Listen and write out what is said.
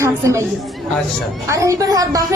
হাঁটছে মাইয়ে। আচ্ছা। আর এইবার হার বাপে।